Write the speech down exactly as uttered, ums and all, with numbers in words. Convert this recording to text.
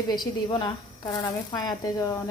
বেশি দিব না, কারণ আমি ফায়াতে অনেক।